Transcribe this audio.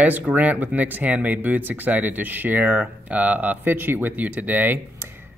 Guys, Grant with Nick's Handmade Boots, excited to share a fit sheet with you today.